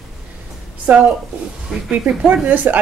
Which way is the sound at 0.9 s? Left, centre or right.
Right.